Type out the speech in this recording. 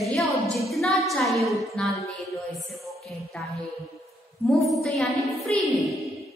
और जितना चाहिए उतना ले लो, ऐसे वो कहता है। मुफ्त यानी फ्री में।